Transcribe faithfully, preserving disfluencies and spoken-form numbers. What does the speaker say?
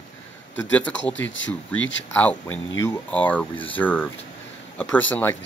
The difficulty to reach out when you are reserved. A person like